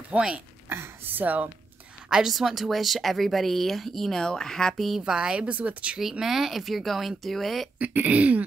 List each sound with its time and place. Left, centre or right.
0.1 s throat clearing: right
0.7 s speech: right
2.0 s a sound: centre
2.3 s speech: centre
4.7 s speech: centre
5.0 s a woman's voice: centre
5.5 s throat clearing: right
5.9 s speech: centre
7.9 s throat clearing: right